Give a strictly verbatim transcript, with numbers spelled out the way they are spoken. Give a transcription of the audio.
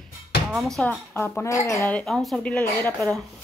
Vamos a, a poner la heladera, vamos a abrir la heladera para